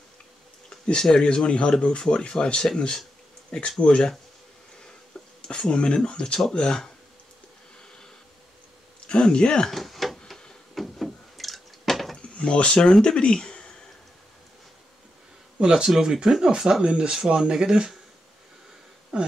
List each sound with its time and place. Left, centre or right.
1.1 s speech: left
5.1 s a sound: left
5.7 s speech: left
9.0 s speech: left
9.7 s a sound: centre
12.2 s dishes: left
13.0 s speech: left
15.6 s speech: right
16.8 s speech: right
19.1 s speech: right